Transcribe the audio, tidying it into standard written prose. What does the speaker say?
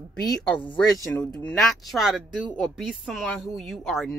Be original. Do not try to do or be someone who you are